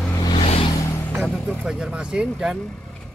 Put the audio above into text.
Satu truk Banjarmasin dan